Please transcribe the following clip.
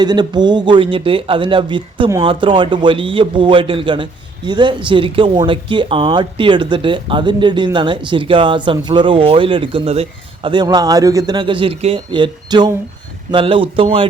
ഇതിന്റെ പൂ കൊഴിഞ്ഞിട്ട് അതിന്റെ ആ വിത്ത് മാത്രമായിട്ട് വലിയ പൂവായിട്ട് നിൽക്കുകയാണ്. ഇത് ശരിക്കും ഉണക്കി ആട്ടിയെടുത്തിട്ട് അതിന്റെ ഇടയിൽ നിന്നാണ് ശരിക്കും ആ സൺഫ്ലവർ ഓയിൽ എടുക്കുന്നത്. അത് നമ്മളെ ആരോഗ്യത്തിനൊക്കെ ശരിക്കും ഏറ്റവും നല്ല ഉത്തമമായിട്ട്.